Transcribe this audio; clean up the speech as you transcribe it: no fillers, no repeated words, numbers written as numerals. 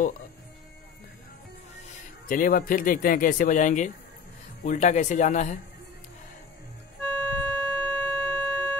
चलिए एक बार फिर देखते हैं कैसे बजाएंगे, उल्टा कैसे जाना है।